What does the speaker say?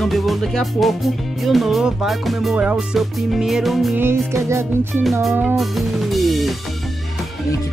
Vão ver o bolo daqui a pouco. E o Noah vai comemorar o seu primeiro mês, que é dia 29. Vem aqui.